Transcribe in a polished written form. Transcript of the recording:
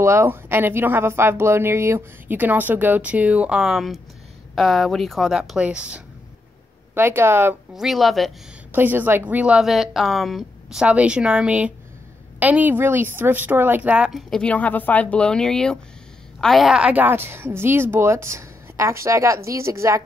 Below. And if you don't have a Five Below near you, you can also go to, what do you call that place? Like, Reloveit. Places like Reloveit, Salvation Army, any really thrift store like that, if you don't have a Five Below near you. I got these bullets. Actually, I got these exact